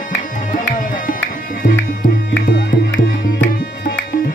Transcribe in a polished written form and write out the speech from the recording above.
(no speech)